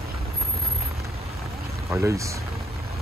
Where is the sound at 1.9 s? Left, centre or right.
Centre.